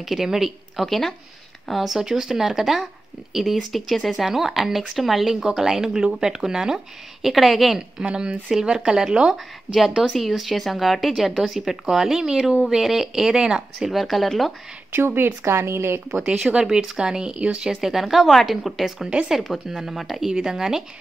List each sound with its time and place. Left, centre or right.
0.0 s speech: centre
0.8 s speech: centre
2.0 s speech: centre
4.1 s speech: centre
8.0 s speech: right
10.1 s speech: centre
13.2 s speech: centre
13.8 s speech: centre
14.9 s speech: right
16.1 s speech: centre
17.7 s speech: centre